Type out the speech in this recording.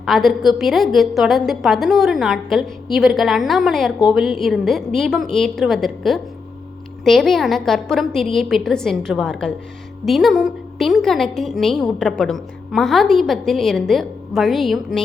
அதற்கு பிறகு தொடர்ந்து 11 நாட்கள் இவர்கள் அண்ணாமலையார் கோவிலில் இருந்து தீபம் ஏற்றுவதற்கு தேவையான கற்பூரம் திரியை பெற்று சென்றுவார்கள். தினமும் டின் கணக்கில் நெய் ஊற்றப்படும். மகாதீபத்தில் இருந்து வழியும்.